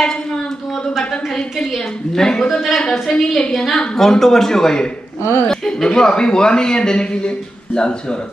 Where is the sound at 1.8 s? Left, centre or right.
Left.